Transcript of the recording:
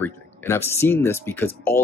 Everything. And I've seen this because all